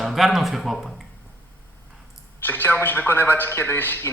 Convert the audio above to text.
Ogarnął się chłopak. Czy chciałbyś wykonywać kiedyś